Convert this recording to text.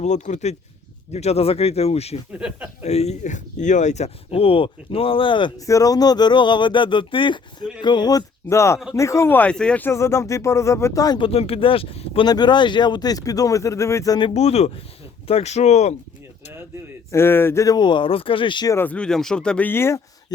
Було открутити, дівчата, закрийте уші. Яйця. О, ну але все одно дорога веде до тих, кого. Да. Не ховайся, я зараз задам тобі пару запитань, потім підеш, понабираєш, я у той спідометр дивитися не буду. Так що, Ні, треба дивитися. Дядя Вова, розкажи ще раз людям, що в тебе є.